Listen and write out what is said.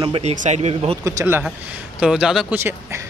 Number एक side में भी बहुत कुछ चल रहा है, तो ज़्यादा कुछ।